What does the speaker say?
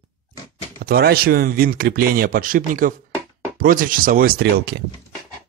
Отворачиваем винт крепления подшипников против часовой стрелки.